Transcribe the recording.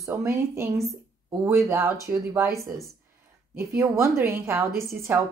So many things without your devices. If you're wondering how this is helping